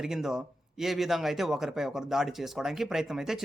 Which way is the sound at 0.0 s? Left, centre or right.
Centre.